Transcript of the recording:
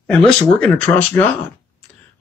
And listen, we're going to trust God.